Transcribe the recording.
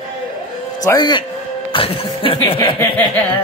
Sing it!